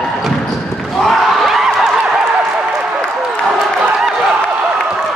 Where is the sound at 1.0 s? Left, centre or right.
Centre.